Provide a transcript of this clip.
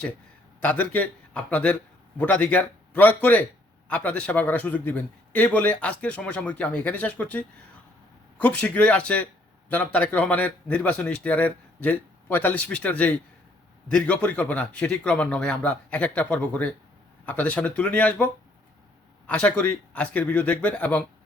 তাদেরকে আপনাদের ভোটাধিকার প্রয়োগ করে আপনাদের সেবা করার সুযোগ দিবেন। এই বলে আজকের সমসাময়িকী আমি এখানে শেষ করছি। খুব শীঘ্রই আসছে জনাব তারেক রহমানের নির্বাচনী ইশতেহারের যে 45 পৃষ্ঠার যেই দীর্ঘ পরিকল্পনা, সেটি ক্রমান্বয়ে আমরা এক একটা পর্ব করে আপনাদের সামনে তুলে নিয়ে আসব। আশা করি আজকের ভিডিও দেখবেন এবং।